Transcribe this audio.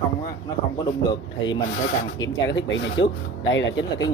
Không á, nó không có đun được thì mình phải cần kiểm tra cái thiết bị này trước. Đây là chính là cái.